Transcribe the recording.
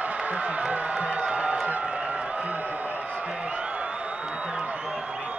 Christian Ford's pass is intercepted by number 2, Joel Stills, who returns the ball to the